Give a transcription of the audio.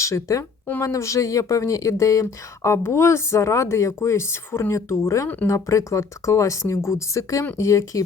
Шити, у мене вже є певні ідеї, або заради якоїсь фурнітури, наприклад, класні гудзики, які